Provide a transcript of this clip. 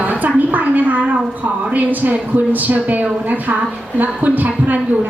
จากนี้ไปนะคะเราขอเรียนเชิญคุณเชอร์เบลนะคะ และคุณแท็กพระรันยู